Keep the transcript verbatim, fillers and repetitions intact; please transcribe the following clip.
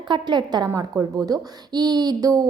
Cutlet ಥರ ಮಾಡ್ಕೊಳ್ಬೋದು. ಈ ಇದು.